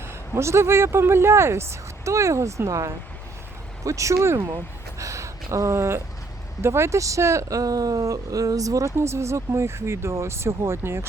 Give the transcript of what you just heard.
Можливо, я помиляюсь, хто його знає. Почуємо. Давайте ще зворотній зв'язок моїх відео сьогодні.